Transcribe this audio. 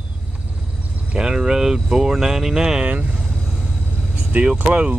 County Road 499, still closed.